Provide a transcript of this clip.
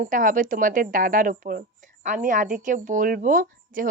হবে তোমাদের দাদার ওপর। আমি আদিকে বলবো যে।